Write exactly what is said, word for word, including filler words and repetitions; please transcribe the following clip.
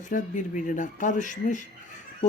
Nefret birbirine karışmış.